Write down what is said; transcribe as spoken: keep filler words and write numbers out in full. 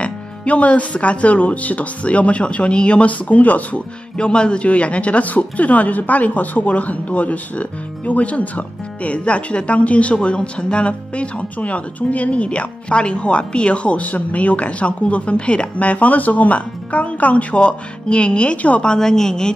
要么是自家走路去读书，要么小小人，要么是公交车，要么是就爷娘脚踏车。最重要就是八零后错过了很多就是优惠政策，但是啊，却在当今社会中承担了非常重要的中坚力量。八零后啊，毕业后是没有赶上工作分配的，买房的时候嘛，刚刚巧，眼眼角帮着眼眼。